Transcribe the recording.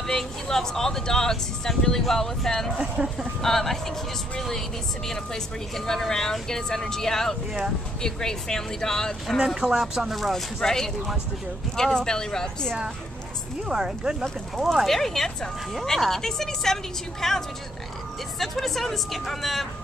He loves all the dogs. He's done really well with them. I think he just really needs to be in a place where he can run around, get his energy out, be a great family dog. And then collapse on the rug, because that's what he wants to do. Get his belly rubs. Yeah. You are a good-looking boy. Very handsome. Yeah. And they said he's 72 pounds, which is, that's what it said on the.